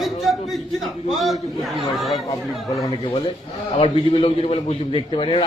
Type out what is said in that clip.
মুসলিম হয়, সবাই পাবলিক বলে, অনেকে বলে, আবার বিজেপি লোকজন বলে মুসলিম দেখতে পারে।